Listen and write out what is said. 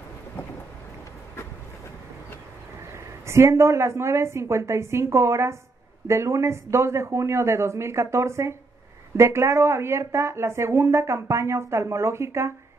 Siendo las 9:55 horas del lunes 2 de junio de 2014, declaro abierta la segunda campaña oftalmológica.